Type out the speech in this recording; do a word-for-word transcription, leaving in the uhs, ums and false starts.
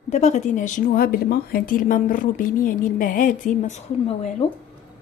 دابا غادي نعجنوها بالماء، عندي الماء من الروبيني، يعني الماء عادي ما سخون ما والو.